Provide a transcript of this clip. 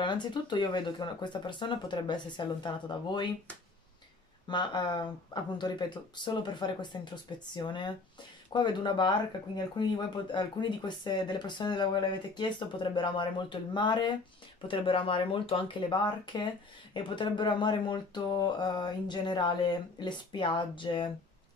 Innanzitutto io vedo che questa persona potrebbe essersi allontanata da voi, ma appunto ripeto, solo per fare questa introspezione. Qua vedo una barca, quindi alcuni di voi, alcuni di queste, delle persone della quale avete chiesto potrebbero amare molto il mare, potrebbero amare molto anche le barche e potrebbero amare molto in generale le spiagge.